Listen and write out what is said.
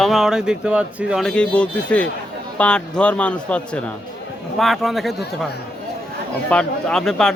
আমরা অনেক দেখতে পাচ্ছি অনেকেই বলতেছে পাট ধোয়ার মানুষ পাচ্ছে না। পাট অনেকে ধরতে পারে না। পাট আপনি পাট।